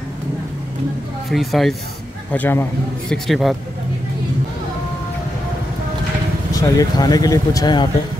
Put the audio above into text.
Free size पजामा 60 baht. अच्छा, ये खाने के लिए कुछ है यहाँ पे।